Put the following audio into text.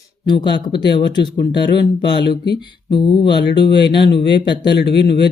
నువ్వు కాకపోతే ఎవరు చూసుకుంటారు అని బాలుకి, నువ్వు అల్లుడు అయినా నువ్వే పెద్ద అల్లుడివి, నువ్వే.